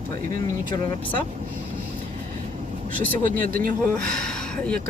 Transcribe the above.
І він мені вчора написав, що сьогодні до нього.